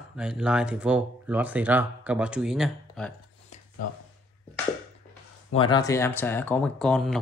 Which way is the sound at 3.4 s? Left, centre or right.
Left.